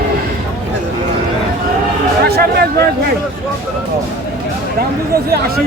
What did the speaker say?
দাম বুঝেছি 80।